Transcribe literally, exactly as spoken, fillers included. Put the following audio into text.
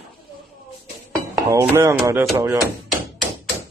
好靓啊，这烧鸭。